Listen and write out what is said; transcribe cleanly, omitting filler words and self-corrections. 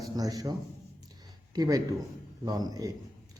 900 T by 2 ln A।